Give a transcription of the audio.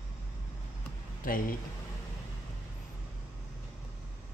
Trị.